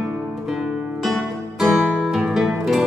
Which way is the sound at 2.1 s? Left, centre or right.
Centre.